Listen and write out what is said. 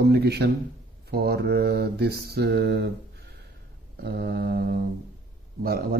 Communication for this.